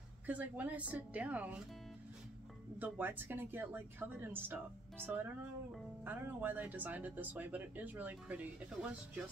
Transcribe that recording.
Because like when I sit down, the white's gonna get like covered in stuff. So I don't know why they designed it this way, but it is really pretty. If it was just